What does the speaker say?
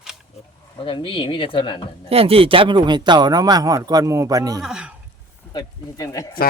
บ่ทันมี มีแต่เท่านั้นน่ะ แทนที่จับให้ลูกให้เต้าเนาะ มาฮอดก่อนหมู่ปานนี้ ก็เฮ็ดจังได๋